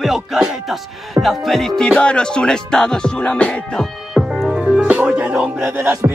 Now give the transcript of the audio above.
Veo caretas. La felicidad no es un estado, es una meta. Soy el hombre de las